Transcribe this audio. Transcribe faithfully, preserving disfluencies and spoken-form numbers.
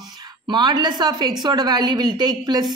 Modulus of எக்ஸோட value will take plus.